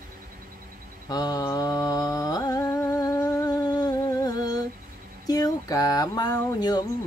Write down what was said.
Chiếu Cà Mau nhuộm.